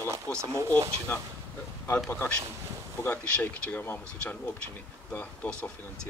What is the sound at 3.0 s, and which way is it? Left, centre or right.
A man's voice, centre.